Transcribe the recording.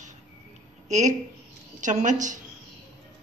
1 चम्मच।